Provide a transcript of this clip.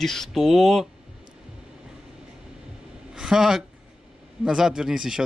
Что? Ха! Назад вернись еще.